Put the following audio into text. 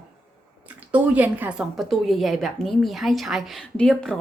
ตู้เย็นค่ะ 2 ประตูใหญ่ ๆ แบบนี้มีให้ใช้เรียบร้อย